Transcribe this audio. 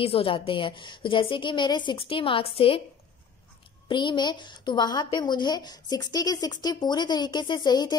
हो जाते हैं। तो जैसे कि मेरे 60 मार्क्स थे प्री में, तो वहां पे मुझे 60 के 60 पूरे तरीके से सही थे।